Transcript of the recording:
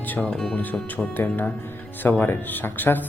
6/1976ના સવારે સાક્ષાત.